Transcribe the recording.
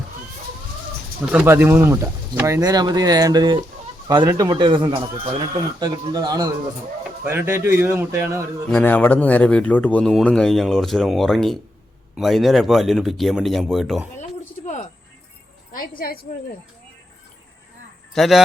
മൊത്തം 13 മുട്ട. വൈകുന്നേരം ആകുമ്പോഴത്തേക്ക് ഏതാണ്ട് ഒരു 18 മുട്ട ഒരു ദിവസം കണക്ക്. 18 മുട്ട കിട്ടേണ്ടതാണ് ഒരു ദിവസം. 18 to 20 മുട്ടയാണ് ഒരു ദിവസം. അങ്ങനെ അവിടെ നിന്ന് നേരെ വീട്ടിലോട്ട് പോകുന്ന ഊണും കഴിഞ്ഞ് ഞങ്ങൾ കുറച്ച് നേരം ഉറങ്ങി. വൈകുന്നേരം എപ്പോൾ അല്ലുവിനെ പിക്ക് ചെയ്യാൻ വേണ്ടി ഞാൻ പോയിട്ടോ. വെള്ളം കുടിച്ചിട്ട് പോ. ടാറ്റാ.